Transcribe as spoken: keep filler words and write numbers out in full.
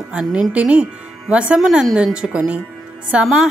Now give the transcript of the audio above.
అన్నింటినీ వశమునందుంచుకొని సమా.